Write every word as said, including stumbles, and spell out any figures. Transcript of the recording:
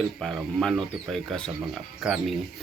Para ma-notify ka sa mga upcoming.